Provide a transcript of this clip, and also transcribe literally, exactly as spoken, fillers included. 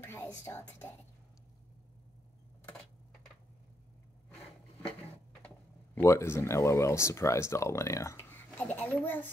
Surprise doll today. What is an L O L surprise doll, Linnea? An L O L.